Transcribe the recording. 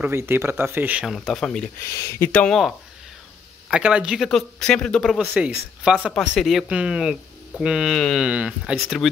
Aproveitei para tá fechando, tá, família? Então, ó, aquela dica que eu sempre dou para vocês: faça parceria com a distribuidora.